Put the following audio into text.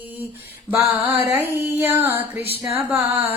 ಬಾರಯ್ಯ ಕೃಷ್ಣ.